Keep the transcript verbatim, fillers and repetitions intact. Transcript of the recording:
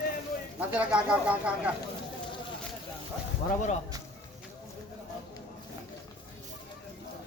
নাসির, আগা আগা আগা আগা। বরাবর।